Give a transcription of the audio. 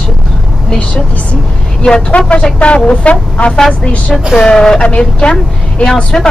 Les chutes ici. Il y a trois projecteurs au fond, en face des chutes américaines. Et ensuite,